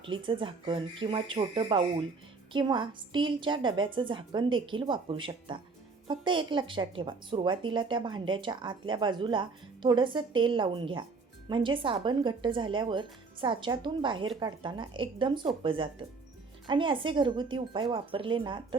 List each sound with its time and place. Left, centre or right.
0.0 s speech: centre